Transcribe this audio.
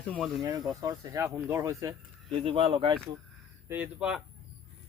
মই ধুনীয়াকৈ গছৰ চেহেৰা সুন্দৰ হৈছে। এইজোপা লগাইছোঁ, এইজোপা।